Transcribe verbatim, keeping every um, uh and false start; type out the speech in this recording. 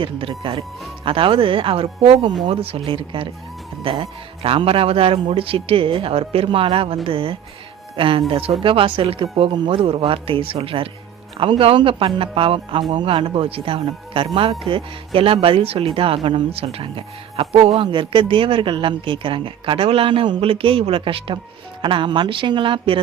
இருந்திருக்காரு. அதாவது அவர் போகும்போது சொல்லியிருக்காரு, அந்த ராமர் அவதாரம் முடிச்சிட்டு அவர் பெருமாளாக வந்து அந்த சொர்க்கவாசலுக்கு போகும்போது ஒரு வார்த்தையை சொல்கிறாரு. அவங்க அவங்க பண்ண பாவம் அவங்கவுங்க அனுபவிச்சு தான் ஆகணும், கர்மாவுக்கு எல்லாம் பதில் சொல்லி தான் ஆகணும்னு சொல்கிறாங்க. அப்போது அங்கே இருக்க தேவர்கள்லாம் கேட்குறாங்க, கடவுளான உங்களுக்கே இவ்வளோ கஷ்டம், ஆனால் மனுஷங்களாக பிற